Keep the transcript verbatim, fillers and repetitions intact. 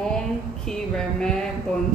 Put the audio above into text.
Ki renmen.